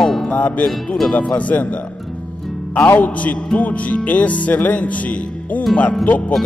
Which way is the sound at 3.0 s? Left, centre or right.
Left.